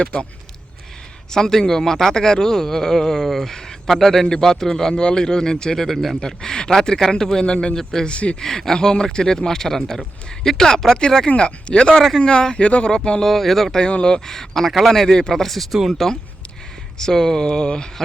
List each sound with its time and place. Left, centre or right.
0.0 s speech: left
1.3 s a man's voice: centre
6.1 s a man's voice: centre
7.8 s a man's voice: centre
8.0 s speech: left
8.4 s a man's voice: centre; by 12.9 s left
12.9 s speech: centre
13.2 s speech: centre
14.0 s a man's voice: centre
17.0 s a man's voice: centre